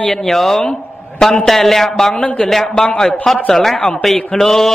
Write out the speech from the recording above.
ញាតិញោម ប៉ុន្តែលះបង់នឹងគឺលះបង់ឲ្យផុតស្រឡះអំពីខ្លួ